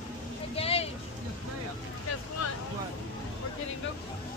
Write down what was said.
Hey, Gage. Yes, ma'am. Guess what? What? We're getting to